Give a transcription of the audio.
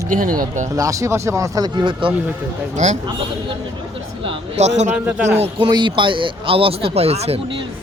তাহলে আশেপাশে মানুষ তাহলে কি হতো? হ্যাঁ, তখন কোনো আওয়াজ তো পাইছেন?